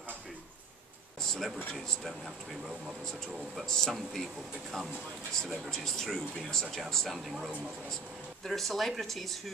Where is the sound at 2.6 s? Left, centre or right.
Centre.